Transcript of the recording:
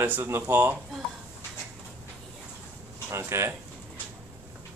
Of Nepal? Okay.